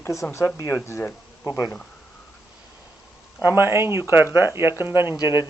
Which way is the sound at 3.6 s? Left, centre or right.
Right.